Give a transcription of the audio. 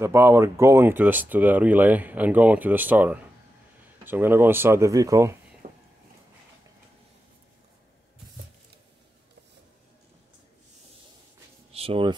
The power going to the relay and going to the starter. So I'm going to go inside the vehicle. Sorry.